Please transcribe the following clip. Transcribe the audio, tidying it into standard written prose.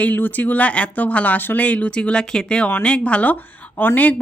এই লুচিগুলা এত ভালো, আসলে এই লুচিগুলা খেতে অনেক ভালো, অনেক।